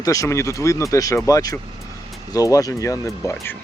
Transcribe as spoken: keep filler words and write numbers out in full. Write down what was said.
Те, що мені тут видно, те, що я бачу, зауважень я не бачу.